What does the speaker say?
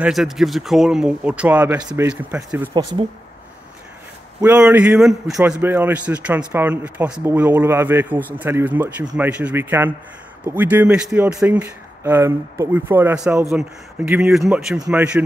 Hesitate to give us a call and we'll try our best to be as competitive as possible. We are only human. We try to be honest, as transparent as possible with all of our vehicles and tell you as much information as we can. But we do miss the odd thing. But we pride ourselves on giving you as much information.